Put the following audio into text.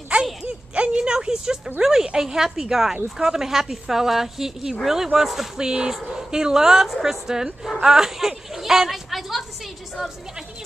And you know, he's just really a happy guy. We've called him a happy fella. He really wants to please. He loves Kristen. I'd love to say he just loves me. I think he